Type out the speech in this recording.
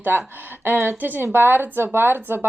Tydzień bardzo, bardzo,